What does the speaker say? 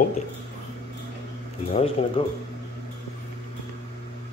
Hold it. And now he's gonna go.